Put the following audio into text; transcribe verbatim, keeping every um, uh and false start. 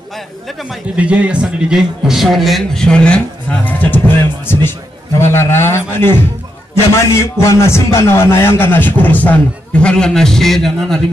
D J, asante D J. Ashe oleng, ashe oleng. Aha, acha tupewe mawasilisho. Tapala taa. Jamani, jamani wana Simba na wana Yanga nashukuru sana. Kifaru enashe tena natii.